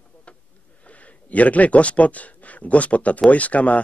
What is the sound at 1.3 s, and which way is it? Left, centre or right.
Speech, left.